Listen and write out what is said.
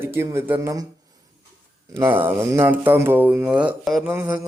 വിതരണം നടത്താൻ പോകുന്നത്. സഹകരണ സംഘം.